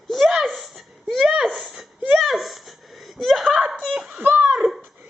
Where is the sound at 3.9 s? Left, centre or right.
Centre.